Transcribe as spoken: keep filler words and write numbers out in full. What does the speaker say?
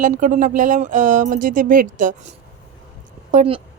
कडून आपल्याला म्हणजे ते भेटतं. पण.